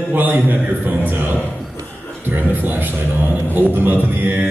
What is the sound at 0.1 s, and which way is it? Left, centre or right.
Music, right.